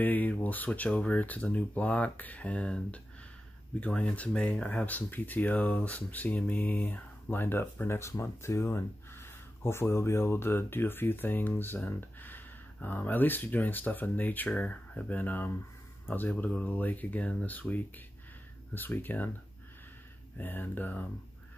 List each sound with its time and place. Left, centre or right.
0.0 s speech: left
20.3 s speech: left